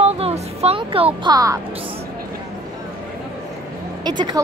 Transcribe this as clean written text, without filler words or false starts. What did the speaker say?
All those Funko Pops. It's a